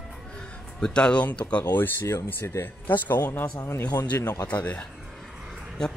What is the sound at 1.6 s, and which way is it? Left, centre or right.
Speech, left.